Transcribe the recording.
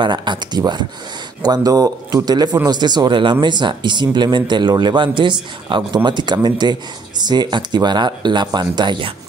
Para activar. Cuando tu teléfono esté sobre la mesa y simplemente lo levantes, automáticamente se activará la pantalla.